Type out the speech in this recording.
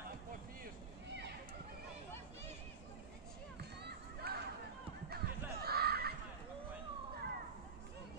По фішку.